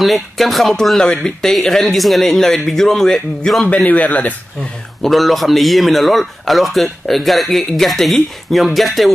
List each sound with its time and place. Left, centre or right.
0.0 s a man's voice: centre
3.7 s speech: left
5.0 s a man's voice: centre